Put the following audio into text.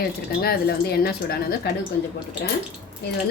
வச்சுருக்கேங்க. அதில் வந்து எண்ணெய் சூடானது கடுகு கொஞ்சம் போட்டுக்கிறேன். இது வந்து